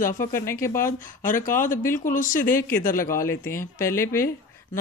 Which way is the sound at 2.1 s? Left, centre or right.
Left.